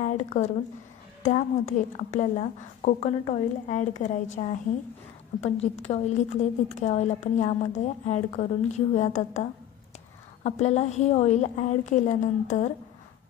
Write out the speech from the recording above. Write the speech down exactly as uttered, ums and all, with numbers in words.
Add करून त्यामध्ये आपल्याला coconut oil add करायचे आहे. आपण जितके ऑइल घेतले तितके ऑइल आपण यामध्ये ॲड करून घेऊयात. आता आपल्याला हे ऑइल ॲड केल्यानंतर.